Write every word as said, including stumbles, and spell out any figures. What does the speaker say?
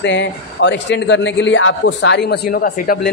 हैं और एक्सटेंड करने के लिए आपको सारी मशीनों का सेटअप लेना।